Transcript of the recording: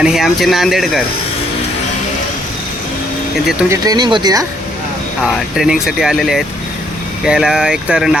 आणि हे आमचे नांदेडकर, त्यांची तुमची ट्रेनिंग होती ना? हां, ट्रेनिंगसाठी आलेले आहेत यायला. एकतर.